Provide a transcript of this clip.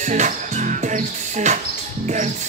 Gangsta shit, gangsta.